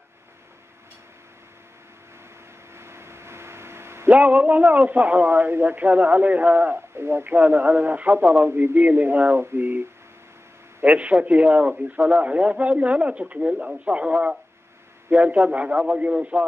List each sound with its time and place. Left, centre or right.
2.7 s a sound: right
4.1 s a man's voice: right
7.0 s speech: right
7.3 s a man's voice: right
8.5 s a man's voice: right
10.8 s a man's voice: right